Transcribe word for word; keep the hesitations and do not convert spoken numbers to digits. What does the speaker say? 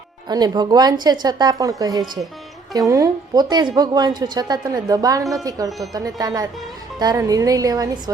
અને ભગવાન છે છતાં પણ કહે છે કે હું પોતે જ ભગવાન છું, છતાં તને દબાણ નથી કરતો, તને તાના તારા નિર્ણય લેવાની.